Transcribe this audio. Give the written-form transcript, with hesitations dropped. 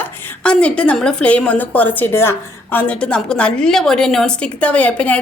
എന്നിട്ട് നമ്മൾ ഫ്ലെയിം ഒന്ന് കുറച്ചിടുക. എന്നിട്ട് നമുക്ക് നല്ലപോലെ നോൺ സ്റ്റിക്ക് തവയായപ്പോൾ ഞാൻ.